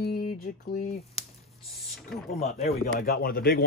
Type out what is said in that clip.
Strategically scoop them up. There we go. I got one of the big ones.